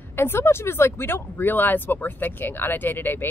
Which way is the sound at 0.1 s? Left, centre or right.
Left.